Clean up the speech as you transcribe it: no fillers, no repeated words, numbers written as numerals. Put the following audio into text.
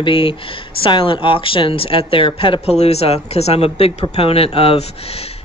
Be silent auctioned at their Petapalooza, because I'm a big proponent of